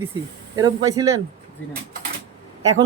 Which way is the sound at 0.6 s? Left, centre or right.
Centre.